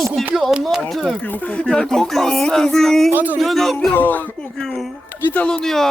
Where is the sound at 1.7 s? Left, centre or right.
Centre.